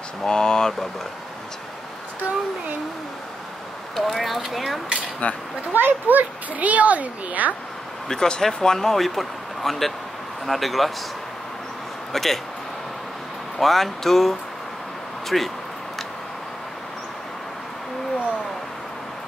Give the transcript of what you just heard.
Small bubble. So many. Four of them. Nah. But why put three only, huh? Because have one more, we put on that another glass. Okay. 1, 2, 3. Whoa.